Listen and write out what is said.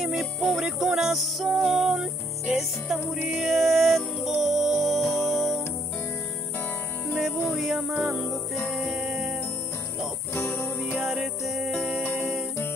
Mi pobre corazón está muriendo. Me voy amándote, no puedo odiarte.